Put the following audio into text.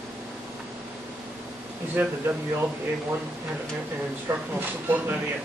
You said the WLBA one had an instructional support levy at